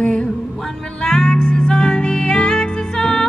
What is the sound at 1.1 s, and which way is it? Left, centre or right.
Music, centre.